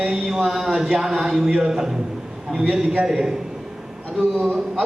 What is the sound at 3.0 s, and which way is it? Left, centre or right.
Speech, centre.